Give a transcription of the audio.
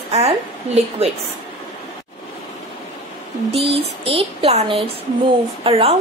and liquids. These 8 planets move around